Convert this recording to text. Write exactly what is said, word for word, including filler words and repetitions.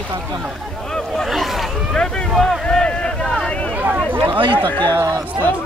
رأيتك يا أستاذ.